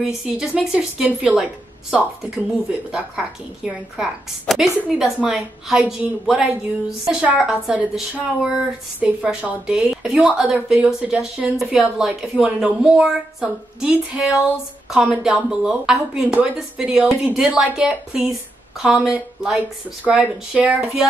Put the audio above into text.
Greasy, just makes your skin feel like soft. You can move it without cracking, hearing cracks. Basically, that's my hygiene, what I use. The shower, outside of the shower, stay fresh all day. If you want other video suggestions, if you want to know more, some details, comment down below. I hope you enjoyed this video. If you did like it, please comment, like, subscribe, and share. If you